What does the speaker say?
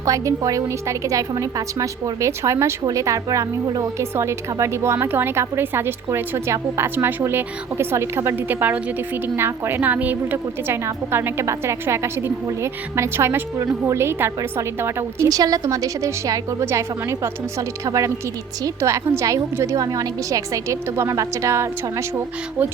কয়েকদিন পরে 19 তারিখে জাইফামণি 5 মাস পড়বে। 6 মাস হলে তারপর আমি হলো ওকে সলিড খাবার দিব। আমাকে অনেক আপুরাই সাজেস্ট করেছো যে আপু 5 মাস হলে ওকে সলিড খাবার দিতে পারো যদি ফিডিং না করে। না, আমি এই ভুলটা করতে চাই না আপু, কারণ একটা বাচ্চার 181 দিন হলে মানে 6 মাস পূরণ হলেই তারপরে সলিড দেওয়াটা উচিত। ইনশাল্লাহ তোমাদের সাথে শেয়ার করবো জাইফামণির প্রথম সলিড খাবার আমি কী দিচ্ছি। তো এখন যাই হোক, যদিও আমি অনেক বেশি এক্সাইটেড, তবু আমার বাচ্চাটা 6 মাস হোক, ও।